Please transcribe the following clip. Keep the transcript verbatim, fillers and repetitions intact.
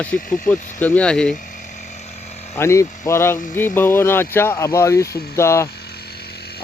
अशी खूपच कमी आहे आणि परागीभवनाच्या अभावीसुद्धा.